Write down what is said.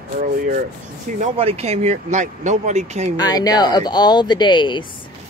Earlier. See, nobody came here. Like, nobody came here. I know, of all the days.